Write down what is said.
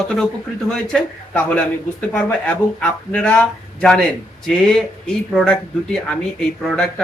কতটা উপকৃত হয়েছেন তাহলে আমি বুঝতে পারবো। এবং আপনারা জানেন যে এই প্রোডাক্ট দুটি, আমি এই প্রোডাক্টটা